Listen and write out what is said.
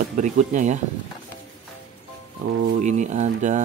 Berikutnya ya. Oh, ini ada.